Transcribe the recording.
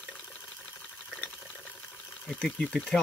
I think you could tell.